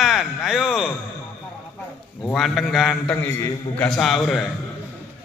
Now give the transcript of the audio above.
Ayo. Ganteng-ganteng iki buka sahur ya.